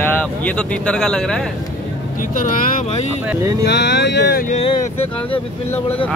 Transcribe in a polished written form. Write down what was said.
ये तो तीतर का लग रहा है। तीतर है भाई। लेनी है ये ऐसे खा के बिस्मिल्लाह पढ़ के।